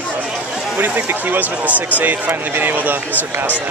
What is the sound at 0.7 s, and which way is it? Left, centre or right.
Speech, right.